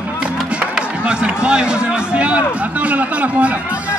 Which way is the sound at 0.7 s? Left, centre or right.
Right.